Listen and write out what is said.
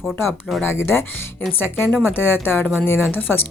Photo upload ಆಗಿದೆ. ಇನ್ನು second ಮತ್ತು ತರ್ಡ್ ಬಂದೇನು ಅಂತ ಫಸ್ಟ್.